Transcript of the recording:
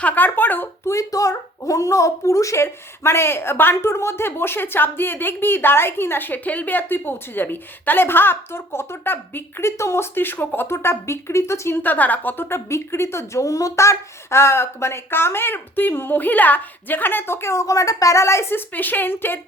থাকার পরেও তুই তোর অন্য পুরুষের মানে বান্টুর মধ্যে বসে চাপ দিয়ে দেখবি দাঁড়ায় কি না, সে ঠেলবে আর তুই পৌঁছে যাবি। তাহলে ভাব তোর কতটা বিকৃত মস্তিষ্ক, কতটা বিকৃত চিন্তাধারা, কতটা বিকৃত যৌনতার মানে কামের তুই মহিলা, যেখানে তোকে ওরকম একটা প্যারালাইসিস পেশেন্টের।